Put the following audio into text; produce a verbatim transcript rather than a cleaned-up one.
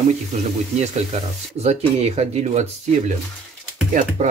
Мыть их нужно будет несколько раз. Затем я их отделю от стебля и отправлю.